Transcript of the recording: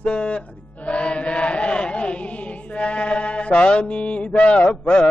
అది. స ని ధ ప.